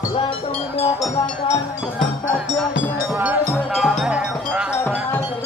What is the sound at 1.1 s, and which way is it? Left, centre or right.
Music, left.